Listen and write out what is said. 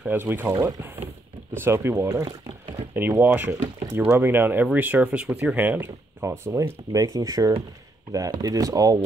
as we call it, the soapy water, and you wash it. You're rubbing down every surface with your hand constantly, making sure that it is all